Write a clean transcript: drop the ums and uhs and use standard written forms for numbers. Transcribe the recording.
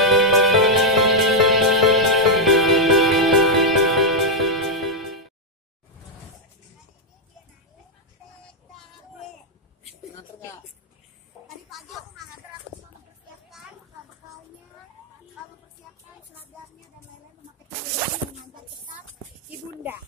Tadi pagi aku nggak nganter, aku cuma mempersiapkan bekal-bekalnya, mempersiapkan seragamnya dan lain-lain, memakai celana yang mengantar cepat ibunda.